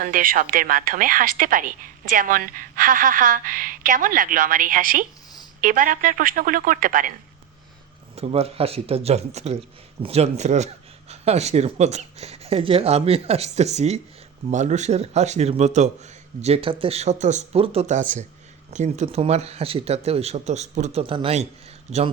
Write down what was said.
পছন্দের শব্দের মাধ্যমে হাসতে পারি, যেমন হা হা হা। কেমন লাগলো আমার এই হাসি? এবার আপনার প্রশ্নগুলো করতে পারেন। তোমার হাসিটা যন্ত্রের হাসির মতো। এই যে আমি হাসতেছি মানুষের হাসির মতো, যেটাতে স্বতঃস্ফূর্ততা আছে, কিন্তু তোমার হাসিটাতে ওই স্বতঃস্ফূর্ততা নাই।